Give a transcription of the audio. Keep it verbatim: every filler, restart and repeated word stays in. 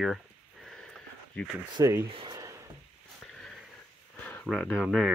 Here, you can see right down there.